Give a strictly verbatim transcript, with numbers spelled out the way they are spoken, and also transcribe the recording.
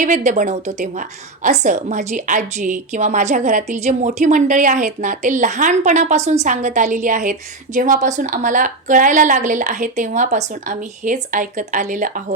नैवेद्य बनवतो तेव्हा. असं माझी आजी किंवा माझ्या घरातील जे मोठी मंडळी आहेत ना, ते लहानपणापासून सांगत आलेली आहेत. जेव्हापासून आम्हाला कळायला लागलेलं आहे तेव्हापासून आम्ही हेच ऐकत आलेलं आहोत.